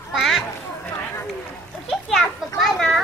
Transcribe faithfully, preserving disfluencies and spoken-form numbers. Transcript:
Pak, o que que é, papai? Não.